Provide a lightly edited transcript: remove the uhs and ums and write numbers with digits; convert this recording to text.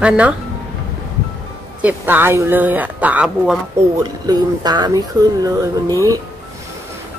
กันเนาะ เจ็บตาอยู่เลยอะตาบวมปูดลืมตาไม่ขึ้นเลยวันนี้